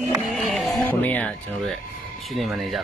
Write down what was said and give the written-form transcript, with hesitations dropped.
ခုနေ့ကကျွန်တော်တို့ရဲ့ရှူတင်မန်နေဂျာ။